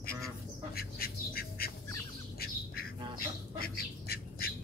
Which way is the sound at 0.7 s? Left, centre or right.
Left.